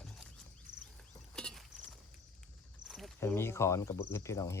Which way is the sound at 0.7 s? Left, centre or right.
Right.